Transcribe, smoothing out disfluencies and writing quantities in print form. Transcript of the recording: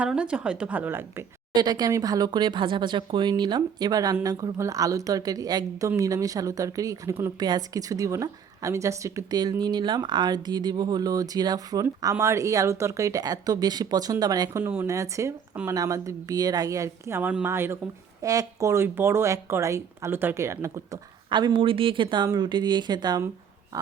ধারণা যে হয়তো ভালো লাগবে। এটাকে আমি ভালো করে ভাজা ভাজা করে নিলাম। এবার রান্না করবো হলো আলুর তরকারি, একদম নিরামিষ আলু তরকারি। এখানে কোনো পেঁয়াজ কিছু দিব না, আমি জাস্ট একটু তেল নিয়ে নিলাম আর দিয়ে দিব হলো জিরা ফোড়ন। আমার এই আলু তরকারিটা এত বেশি পছন্দ, আমার এখনও মনে আছে, মানে আমাদের বিয়ের আগে আর কি আমার মা এরকম এক কড়াই, বড় এক কড়াই আলু তরকারি রান্না করতো। আমি মুড়ি দিয়ে খেতাম, রুটি দিয়ে খেতাম।